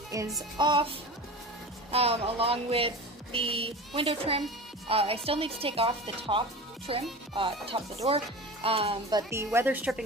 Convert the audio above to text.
Is off, along with the window trim. I still need to take off the top trim, top of the door, but the weatherstripping